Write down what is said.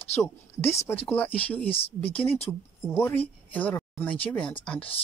So this particular issue is beginning to worry a lot of Nigerians and